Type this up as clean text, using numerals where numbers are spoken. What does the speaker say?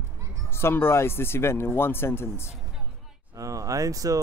Summarize this event in one sentence. I'm so